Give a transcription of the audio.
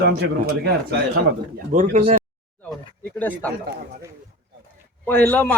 आमच्या ग्रुपवाले काय अडचण नाही. थांबा तुम्ही. इकडेच थांबा. पहिलं.